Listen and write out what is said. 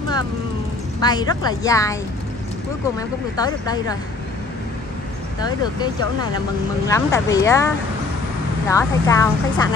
Bay rất là dài. Cuối cùng em cũng được tới được đây rồi. Tới được cái chỗ này là mừng mừng lắm, tại vì á đó thấy cao khách sạn này.